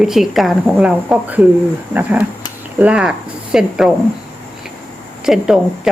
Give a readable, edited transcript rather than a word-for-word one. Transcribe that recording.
วิธีการของเราก็คือนะคะ ลากเส้นตรง เส้นตรงจะ